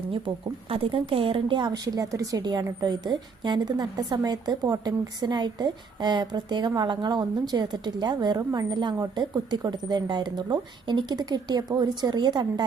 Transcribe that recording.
പോകും. അധികം കെയറിന്റെ ആവശ്യമില്ലാത്തൊരു ചെടിയാണ് കേട്ടോ ഇത്. ഞാനിത് നട്ട സമയത്ത് പോട്ടി മിക്സിനായിട്ട് പ്രത്യേകം വളങ്ങളോ ഒന്നും ചേർത്തിട്ടില്ല. വെറും മണ്ണിൽ അങ്ങോട്ട് കുത്തി കൊടുത്തതേ ഉണ്ടായിരുന്നുള്ളൂ. എനിക്കിത് കിട്ടിയപ്പോൾ ഒരു ചെറിയ തണ്ടായിരുന്നു.